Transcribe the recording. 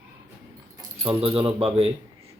সন্দেহজনকভাবে।